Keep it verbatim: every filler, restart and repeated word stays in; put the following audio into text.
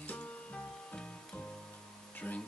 Drink.